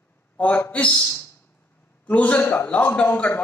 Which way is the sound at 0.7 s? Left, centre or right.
Left.